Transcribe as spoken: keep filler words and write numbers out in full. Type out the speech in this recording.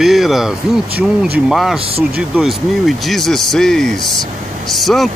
Vinte e um de março de dois mil e dezesseis, Santo.